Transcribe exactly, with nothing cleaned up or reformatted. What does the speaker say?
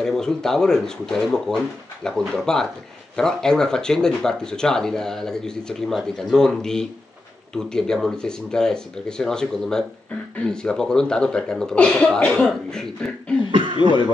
Sul tavolo e discuteremo con la controparte. Però è una faccenda di parti sociali la, la giustizia climatica, non di tutti abbiamo gli stessi interessi, perché sennò secondo me si va poco lontano, perché hanno provato a farlo e non è riuscito. Io volevo